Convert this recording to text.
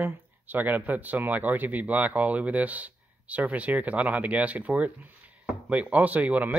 So I got to put some like RTV black all over this surface here because I don't have the gasket for it. But also you want to